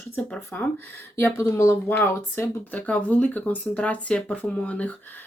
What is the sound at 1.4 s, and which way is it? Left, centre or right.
Speech, left.